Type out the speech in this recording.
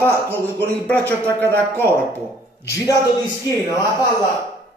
Con il braccio attaccato al corpo, girato di schiena, la palla.